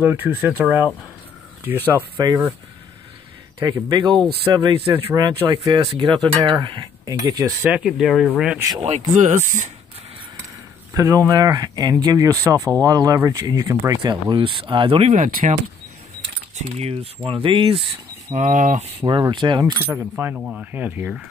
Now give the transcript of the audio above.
O2 sensor out, do yourself a favor. Take a big old 7/8 inch wrench like this and get up in there and get you a secondary wrench like this. Put it on there and give yourself a lot of leverage, and you can break that loose. Don't even attempt to use one of these, wherever it's at. Let me see if I can find the one I had here.